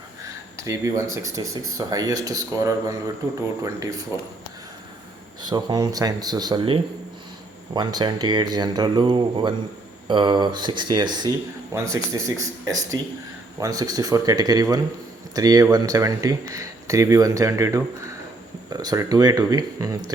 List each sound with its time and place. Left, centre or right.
0.5 s speech: centre
5.4 s speech: centre